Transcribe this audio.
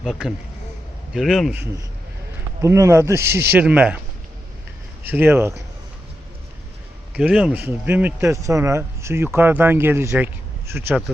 Bakın. Görüyor musunuz? Bunun adı şişirme. Şuraya bak. Görüyor musunuz? Bir müddet sonra şu yukarıdan gelecek. Şu çatı.